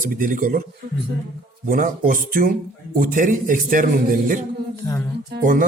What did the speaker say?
Bir delik olur. Buna ostium uteri externum denilir. Tamam. Ondan